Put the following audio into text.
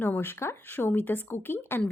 নমস্কার, সৌমিতাস cooking and